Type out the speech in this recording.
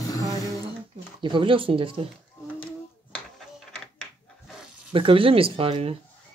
Fare olarak yok. Yapabiliyor musun Defne? Bakabilir miyiz farene?